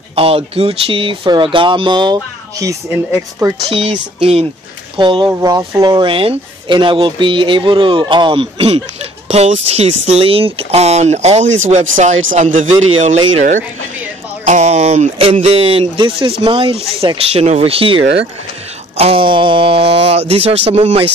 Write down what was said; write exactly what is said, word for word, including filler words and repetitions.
Uh, Gucci, Ferragamo. He's an expertise in Polo Ralph Lauren, and I will be able to um, post his link on all his websites on the video later. Um, and then this is my section over here. Uh, these are some of my